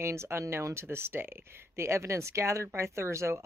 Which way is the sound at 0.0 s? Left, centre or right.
Right.